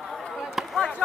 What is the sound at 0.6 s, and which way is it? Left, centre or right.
Chop, centre.